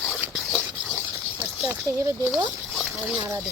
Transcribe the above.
আস্তে আস্তে এভাবে দেবো আর নাড়া দেবো।